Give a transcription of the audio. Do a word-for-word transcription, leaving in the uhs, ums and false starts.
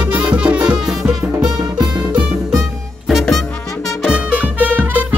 (no speech)